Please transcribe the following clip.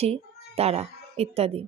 তারা ইত্যাদি।